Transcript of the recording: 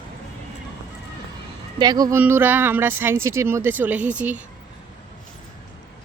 দেখো বন্ধুরা, আমরা সায়েন্স সিটির মধ্যে চলে এসেছি।